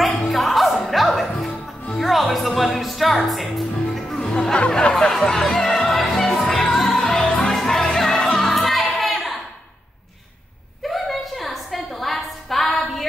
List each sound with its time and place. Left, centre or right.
0.0 s music: centre
5.1 s speech: centre
5.9 s music: centre
10.9 s a sound: centre